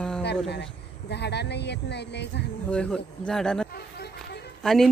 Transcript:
करणार आहे. झाडांना येत नाही, लय घाण. होय होय, झाडांना आणि.